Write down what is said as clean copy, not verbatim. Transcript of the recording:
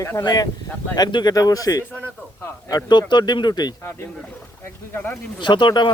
এখানে 1-2 কাটা বসি, আর টোপ তো ডিম রুটি। 17টা।